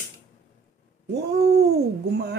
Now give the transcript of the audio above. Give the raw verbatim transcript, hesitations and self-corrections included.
Wow! Gumana.